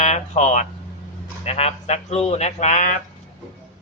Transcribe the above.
ถอด นะครับ สักครู่นะครับ